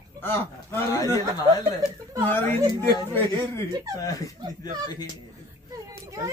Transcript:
ആ, നിന്റെ പേര്. നിന്റെ പേര്.